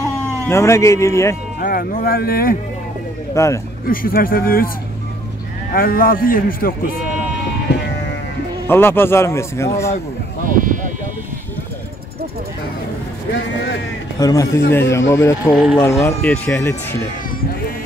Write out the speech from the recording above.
Nömrə qeyd eləyək. Hə, 050 Bəli. 383 56 79. Allah bazarın versin qardaş. Sağ ol. Hörmətli izləyicilərim, bax belə toğullar var, erkəkli, dişili.